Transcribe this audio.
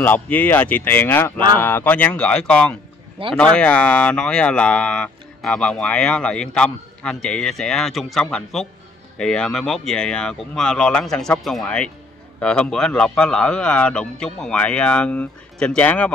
Lộc với chị Tiền á là có nhắn gửi con, nói là bà ngoại á là yên tâm, anh chị sẽ chung sống hạnh phúc. Thì mai mốt về cũng lo lắng săn sóc cho ngoại. Rồi hôm bữa anh Lộc có lỡ đụng chúng bà ngoại trên trán á.